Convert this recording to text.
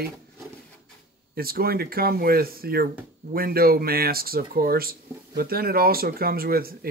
It's going to come with your window masks, of course, but then it also comes with a